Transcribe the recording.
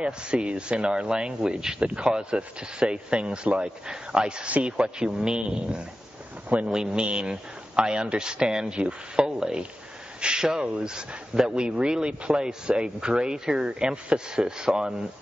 Biases in our language that cause us to say things like, I see what you mean, when we mean, I understand you fully, shows that we really place a greater emphasis on